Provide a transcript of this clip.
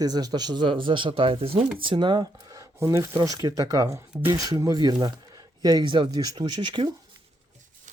Зашатаєтесь. Ну, ціна у них трошки така, більш ймовірна. Я їх взяв дві штучечки.